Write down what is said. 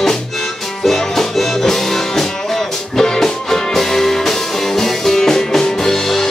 (no speech)